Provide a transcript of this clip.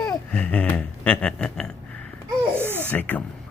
Sick 'em.